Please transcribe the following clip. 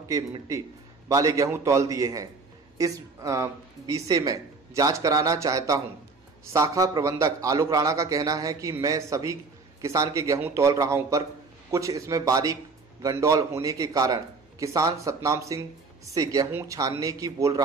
के मिट्टी वाले गेहूं तौल दिए हैं। इस विषय में जांच कराना चाहता हूं। शाखा प्रबंधक आलोक राणा का कहना है कि मैं सभी किसान के गेहूं तौल रहा हूं, पर कुछ इसमें बारीक गंडौल होने के कारण किसान सतनाम सिंह से गेहूं छानने की बोल रहा।